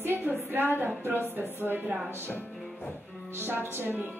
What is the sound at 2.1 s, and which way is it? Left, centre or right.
Music, left.